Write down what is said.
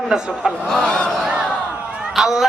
না সুবহানাল্লাহ। আল্লাহ।